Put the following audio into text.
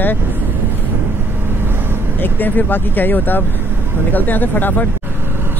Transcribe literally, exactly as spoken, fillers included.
है। देखते हैं फिर बाकी क्या ही होता है। अब तो निकलते हैं यहाँ से फटाफट।